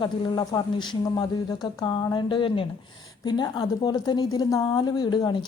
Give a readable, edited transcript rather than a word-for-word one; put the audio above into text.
അതിലുള്ള ഫർണിഷിങ്ങും അതും ഇതൊക്കെ കാണേണ്ടത് തന്നെയാണ്. പിന്നെ അതുപോലെ തന്നെ ഇതിൽ 4 വീട് കാണിക്കും.